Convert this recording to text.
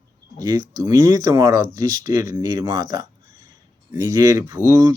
যে তুমি তোমার অদৃষ্টের নির্মাতা। নিজের ভুল।